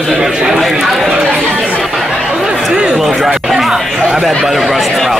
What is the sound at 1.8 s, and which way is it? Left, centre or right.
Chatter, centre.